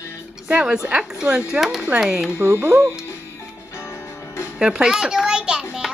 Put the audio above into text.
That was excellent drum playing, Boo Boo. Gonna play some. I like that.